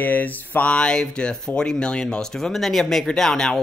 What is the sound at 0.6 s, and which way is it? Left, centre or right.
Speech, centre.